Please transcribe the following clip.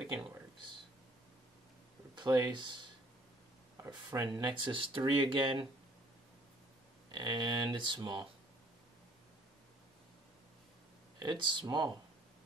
Freaking works. Replace our friend Nexus 3 again. And it's small. It's small.